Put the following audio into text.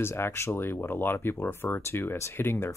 Is actually what a lot of people refer to as hitting their